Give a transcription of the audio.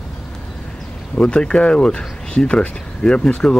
Вот такая вот хитрость. Я бы не сказал.